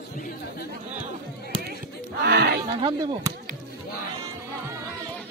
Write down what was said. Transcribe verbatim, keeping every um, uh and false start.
Nang ham de bo.